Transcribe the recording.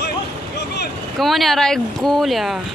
Come on, yaar, I goal, yeah.